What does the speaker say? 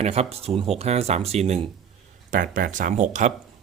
นะครับ 0653418836 ครับ